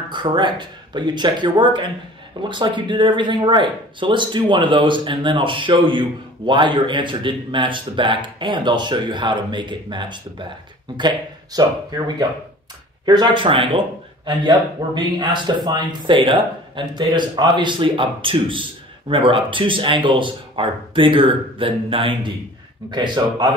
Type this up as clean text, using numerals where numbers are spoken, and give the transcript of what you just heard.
Correct, but you check your work and it looks like you did everything right. So let's do one of those, and then I'll show you why your answer didn't match the back, and I'll show you how to make it match the back. Okay, so here we go. Here's our triangle, and yep, we're being asked to find theta, and theta is obviously obtuse. Remember, obtuse angles are bigger than 90. Okay, so